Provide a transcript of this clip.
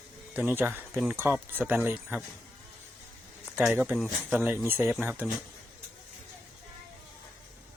ตัวนี้จะเป็นครอบสแตนเลสครับ ไกก็เป็นสแตนเลสมี safe นะครับตัวนี้